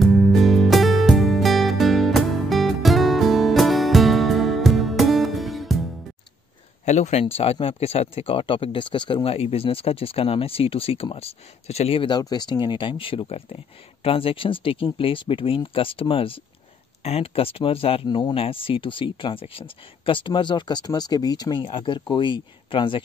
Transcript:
Hello friends, आज मैं आपके साथ एक और टॉपिक डिस्कस करूंगा ई बिजनेस का, जिसका नाम है C2C commerce. तो चलिए without wasting any time शुरू करते हैं। Transactions taking place between customers and customers are known as C2C transactions. Customers और कस्टमर्स के बीच में ही अगर कोई ट्रांजैक्शन